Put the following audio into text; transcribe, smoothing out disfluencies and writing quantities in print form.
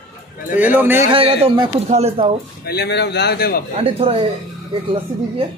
तो ये लोग नहीं खाएगा तो मैं खुद खा लेता हूँ। पहले मेरा उधार दे वापस। आंटी थोड़ा एक लस्सी दीजिए।